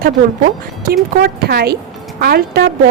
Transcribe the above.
বলবো কিমকট থাই আলট্রা।